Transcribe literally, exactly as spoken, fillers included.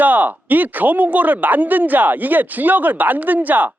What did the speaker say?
자, 이 거문고를 만든 자, 이게 주역을 만든 자.